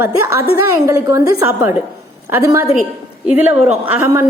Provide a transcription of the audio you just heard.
பார்த்து அதுதான் எங்களுக்கு வந்து சாப்பாடு. அது மாதிரி இதுல வரும் அகமன்.